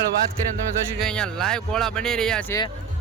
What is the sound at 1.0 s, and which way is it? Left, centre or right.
Speech, centre.